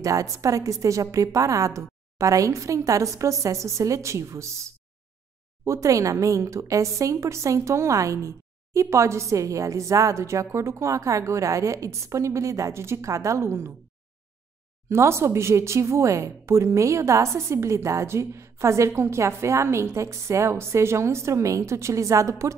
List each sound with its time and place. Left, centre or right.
0.0 s a woman's voice: right
5.7 s a woman's voice: right
14.9 s a woman's voice: right